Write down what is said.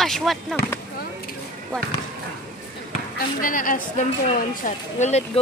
Gosh, what now? What? I'm gonna ask them for one shot. Will it go?